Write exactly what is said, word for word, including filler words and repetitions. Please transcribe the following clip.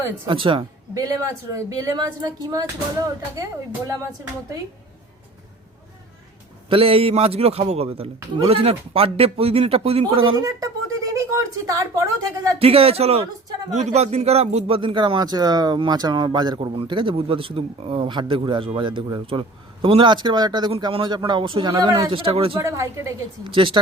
আচ্ছা। বেলে মাছ রয়ে, বেলে মাছ না কি মাছ বলো ওটাকে, ওই ভোলা মাছের মতোই। তাহলে এই মাছগুলো খাবো কবে তাহলে? বলেছি না পার ডে প্রতিদিন একটা প্রতিদিন করে ভালো। প্রতিদিন একটা প্রতিদিনই করছি, তারপরেও থেকে যাচ্ছে। ঠিক আছে চলো, মানুষ ছাড়া মাছ বুধবার দিন কারা বুধবার দিন কারা মাছ আহ, মাছ আমরা বাজার করবো না, ঠিক আছে? বুধবার দিন শুধু আহ, হাট দিয়ে ঘুরে আসবো, বাজার দিয়ে ঘুরে আসবো। চলো তো বন্ধুরা, আজকের বাজারটা দেখুন কেমন হয়েছে, আপনারা অবশ্যই জানাবেন। আমি চেষ্টা করেছি, ভাইকে ডেকেছি। চেষ্টা।